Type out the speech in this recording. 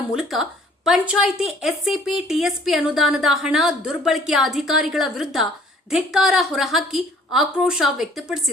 ಮೂಲಕ panchayat SCP TSP ಅನುದಾನದ ಹಣ ದುರ್ಬಳಕೆಯ ಅಧಿಕಾರಿಗಳ ವಿರುದ್ಧ ಧಿಕ್ಕಾರ ಹೊರಹಾಕಿ ಆಕ್ರೋಶ ವ್ಯಕ್ತಪಡಿಸಿದರು.